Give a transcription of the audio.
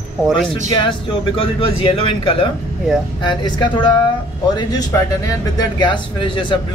Orange. Mustard gas जो because it was yellow in colour. And इसका थोड़ा orangish pattern है and with that gas finish जैसा।